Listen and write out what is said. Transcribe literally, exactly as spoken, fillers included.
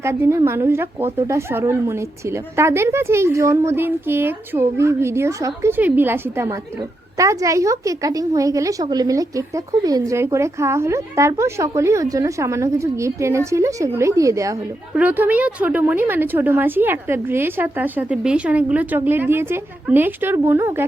আগেকার দিনের মানুষরা কতটা সরল মনের ছিল। তাদের কাছে এই জন্মদিন, কেক, ছবি, ভিডিও সবকিছুই বিলাসিতা মাত্র। তা যাই হোক, কেক কাটিং হয়ে গেলে সকলে মিলে কেকটা খুব এনজয় করে খাওয়া হলো। তারপর সকলেই ওর জন্য সামান্য কিছু গিফট এনেছিল, সেগুলোই দিয়ে দেওয়া হলো। প্রথমেই ও ছোট মণি মানে ছোট মাসি একটা ড্রেস আর তার সাথে বেশ অনেকগুলো চকলেট দিয়েছে। নেক্সট ওর বোনও ওকে।